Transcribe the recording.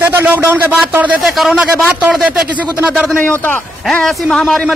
तो लॉकडाउन के बाद तोड़ देते, कोरोना के बाद तोड़ देते, किसी को इतना दर्द नहीं होता है। ऐसी महामारी में।